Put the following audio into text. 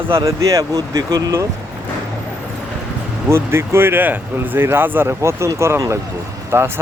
রাজারে দিয়ে বুদ্ধি করলো, বুদ্ধি কইরা বলে যে রাজারে পতন করান লাগবো, তাছাড়া।